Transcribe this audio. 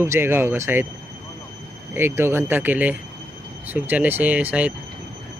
सूख जाएगा होगा शायद 1-2 घंटा के लिए। सूख जाने से शायद।